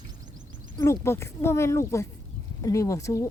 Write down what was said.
ลูกบ่ บ่แม่นลูกบ่ อันนี้บ่สู